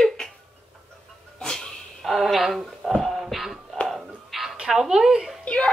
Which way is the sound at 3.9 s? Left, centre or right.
Centre.